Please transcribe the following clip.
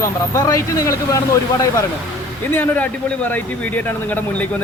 Variety നിങ്ങൾക്ക് വേണമെന്ന് ഒരുപാടായി പറയുന്നത്. ഇന്ന് ഞാനൊരു അടിപൊളി വെറൈറ്റി വീഡിയോ ആയിട്ടാണ് നിങ്ങളുടെ മുന്നിലേക്ക്.